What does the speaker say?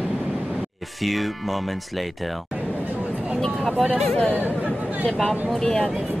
A few moments later. 언니 가버렸어요. 이제 마무리해야 돼서.